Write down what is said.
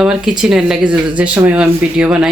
আমার কিচেনের লাগি যে সময় আমি ভিডিও বানাই।